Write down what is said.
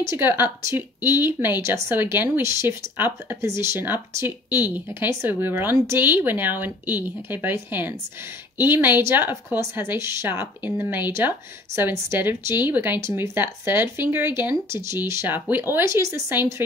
To go up to E major. So again, we shift up a position up to E. Okay, so we were on D, we're now on E. Okay, both hands. E major, of course, has a sharp in the major. So instead of G, we're going to move that third finger again to G sharp. We always use the same three.